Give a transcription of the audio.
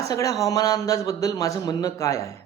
सगळ्या हवामान अंदाजबद्दल माझं म्हणणं काय आहे?